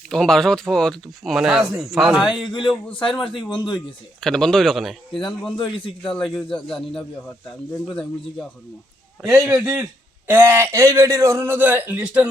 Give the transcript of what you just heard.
তখন 1200 মানে পাওনি? না, এগুলো 4 মাস থেকে বন্ধ হয়ে গেছে। কেন বন্ধ হইল কেন? কি জান বন্ধ হয়ে গেছে, কিতার লাগে জানি না ব্যাপারটা। আমি ব্যাংকে যাই, জিজ্ঞাসা করবো। এই বেটির অরুণোদয় লিস্টের।